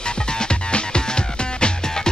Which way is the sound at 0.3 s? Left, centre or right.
Left.